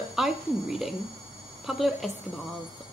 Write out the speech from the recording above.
I've been reading Pablo Escobar's